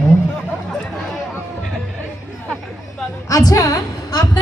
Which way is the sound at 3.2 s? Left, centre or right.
Left.